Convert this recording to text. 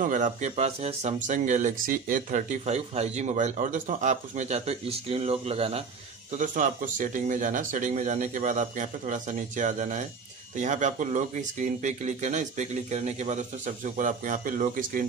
अगर आपके पास है Samsung Galaxy A35 5G mobile और दोस्तों आप उसमें चाहते हो स्क्रीन लॉक लगाना, तो दोस्तों आपको सेटिंग में जाना। सेटिंग में जाने के बाद आपको यहाँ पे थोड़ा सा नीचे आ जाना है। तो यहाँ पे आपको लॉक स्क्रीन पे क्लिक करना है। इस पे क्लिक करने के बाद दोस्तों सबसे ऊपर आपको यहाँ पे लॉक स्क्रीन।